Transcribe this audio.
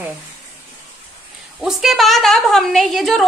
उसके बाद अब हमने ये जो